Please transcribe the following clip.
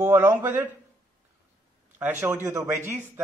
Go along with it, I showed you the veggies.